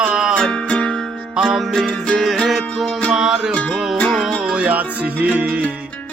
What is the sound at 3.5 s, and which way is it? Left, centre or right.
Music, left.